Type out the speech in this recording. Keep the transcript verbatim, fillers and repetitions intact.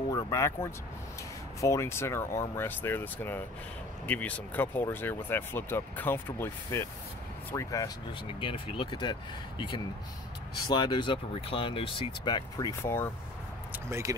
Forward or backwards. Folding center armrest there that's gonna give you some cup holders there with that flipped up, comfortably fit three passengers. And again, if you look at that, you can slide those up and recline those seats back pretty far, make it